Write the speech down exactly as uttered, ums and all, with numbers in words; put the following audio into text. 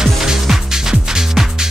(no speech)